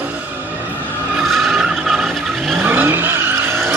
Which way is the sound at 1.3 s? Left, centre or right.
Centre.